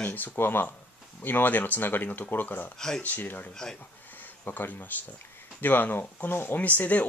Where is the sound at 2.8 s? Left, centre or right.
Centre.